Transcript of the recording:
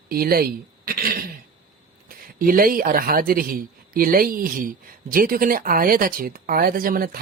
ইলাই, ইলাই আর হাজির হি, ইলাইহি। যেহেতু এখানে আয়াত আছে, আয়াত আছে মানে।